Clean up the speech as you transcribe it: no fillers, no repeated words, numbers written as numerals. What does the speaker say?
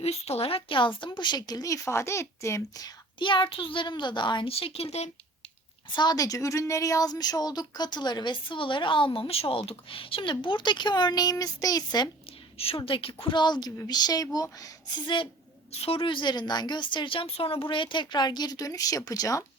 Üst olarak yazdım. Bu şekilde ifade ettim. Diğer tuzlarımda da aynı şekilde sadece ürünleri yazmış olduk. Katıları ve sıvıları almamış olduk. Şimdi buradaki örneğimizde ise şuradaki kural gibi bir şey bu. Size soru üzerinden göstereceğim. Sonra buraya tekrar geri dönüş yapacağım.